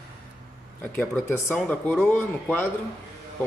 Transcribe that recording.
Aqui a proteção da coroa no quadro.